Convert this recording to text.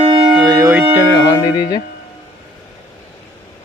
ওই ট্রেনে হর্ন দিয়ে দিয়েছে।